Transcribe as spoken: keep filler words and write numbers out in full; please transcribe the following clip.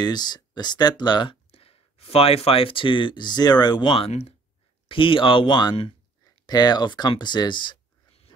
Use the Staedtler five five two zero one P R one pair of compasses.